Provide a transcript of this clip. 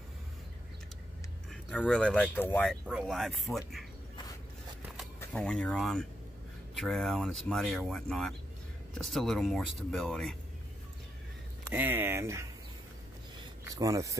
I really like the white Rolife foot for when you're on trail and it's muddy or whatnot. Just a little more stability. And it's going to fit.